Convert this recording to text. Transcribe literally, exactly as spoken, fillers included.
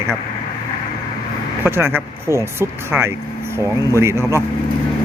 ครับ เพราะฉะนั้นครับโค้งสุดท้ายของมือนี้นะครับเนาะ